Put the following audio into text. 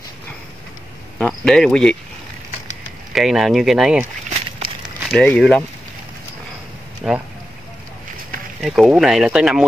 Đó, đế rồi quý vị. Cây nào như cây nấy nha. Đế dữ lắm. Đó. Cái củ này là tới 50.